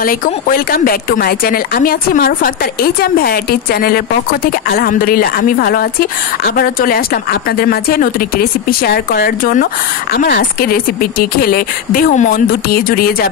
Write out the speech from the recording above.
আলাইকুম, welcome back to my channel. আমি আছি মারুফ আক্তার HM variety চ্যানেলের পক্ষ থেকে। আলহামদুলিল্লাহ আমি ভালো আছি। আবারও চলে আসলাম আপনাদের মাঝে নতুন একটি রেসিপি শেয়ার করার জন্য। আমার আজকের রেসিপিটি খেলে দেহ মন দুটি জুড়িয়ে যাবে।